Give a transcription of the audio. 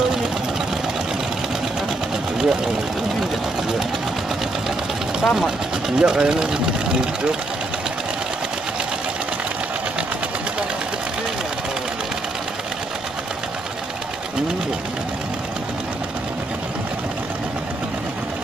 Iya, iya. Sama. Iya kayaknya gitu.